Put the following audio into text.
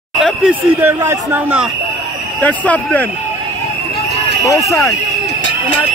APC de rayt naw naw. Dɛn stɔp dɛn. Both sayd.